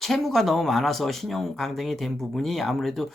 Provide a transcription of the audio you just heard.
채무가 너무 많아서 신용 강등이 된 부분이 아무래도